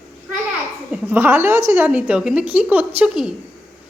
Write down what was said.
ভালো আছি। ভালো আছে জানি তো, কিন্তু কি করছো কি?